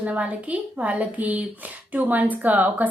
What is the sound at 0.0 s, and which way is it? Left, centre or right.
Speech, right.